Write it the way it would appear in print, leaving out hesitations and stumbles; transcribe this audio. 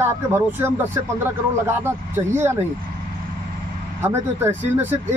आपके भरोसे हम 10 से 15 करोड़ लगाना चाहिए या नहीं? हमें तो तहसील में सिर्फ।